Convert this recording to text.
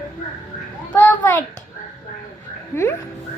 Perfect.